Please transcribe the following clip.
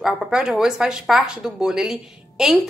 O papel de arroz faz parte do bolo, ele entra.